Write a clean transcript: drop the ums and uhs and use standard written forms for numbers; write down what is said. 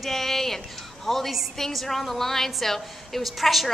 Day, and all these things are on the line, so it was pressure.